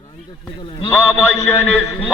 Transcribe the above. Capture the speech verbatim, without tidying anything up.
Baba Şeniz.